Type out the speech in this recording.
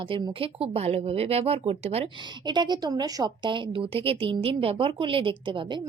মুখে খুব ভালোভাবে ব্যবহার করতে পারো। এটাকে তোমরা সপ্তাহে 2 থেকে 3 দিন ব্যবহার করলে দেখতে পাবে।